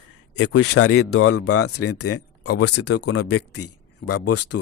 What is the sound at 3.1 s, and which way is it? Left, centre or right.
Speech, left.